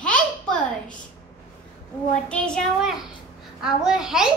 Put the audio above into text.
Helpers. What is our helpers?